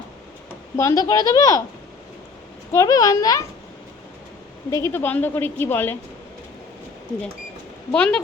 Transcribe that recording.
বন্ধ করে দেবো? করবো বন্ধ? দেখি তো বন্ধ করি কি বলে। যে বন্ধ।